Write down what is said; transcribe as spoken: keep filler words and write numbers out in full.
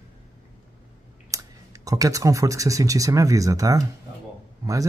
Qualquer desconforto que você sentir, você me avisa, tá? Tá bom. Mas